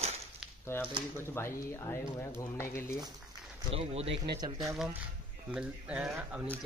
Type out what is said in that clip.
तो यहाँ पे भी कुछ भाई आए हुए हैं घूमने के लिए, तो वो देखने चलते हैं। अब हम मिलते हैं अब नीचे।